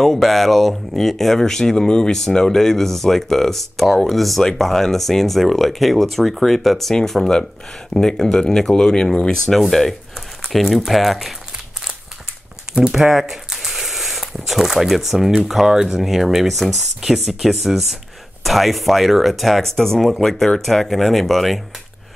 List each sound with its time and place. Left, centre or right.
0.0 s speech: centre
9.5 s speech: centre
12.7 s speech: centre